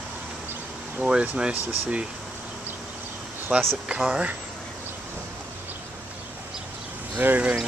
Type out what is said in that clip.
Always nice to see classic car. Very, very nice.